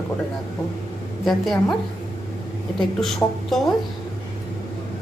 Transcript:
করে রাখবো, যাতে আমার এটা একটু শক্ত হয়।